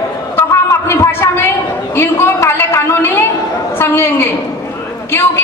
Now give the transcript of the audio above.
तो हम अपनी भाषा में इनको काले कानून ही समझेंगे, क्योंकि।